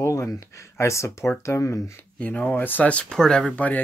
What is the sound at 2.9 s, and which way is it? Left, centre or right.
Speech, centre.